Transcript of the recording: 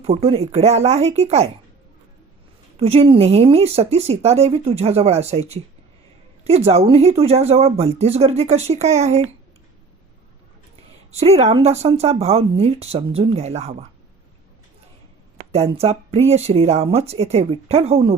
फुटून इकडे आला आहे की काय? तुझी नेहमी सती सीतादेवी तुझ्याजवळ असायची, ती जाऊनही तुझ्याजवळ भलतीच गर्दी कशी काय आहे? श्री रामदासांचा भाव नीट समजून घ्यायला हवा. त्यांचा प्रिय श्रीरामच येथे विठ्ठल होऊन.